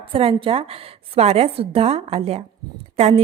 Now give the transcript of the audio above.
अप्सरांच्या स्वाऱ्यासुद्धा आल्या. त्यांनी.